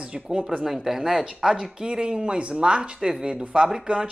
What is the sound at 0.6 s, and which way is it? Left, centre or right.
Speech, centre.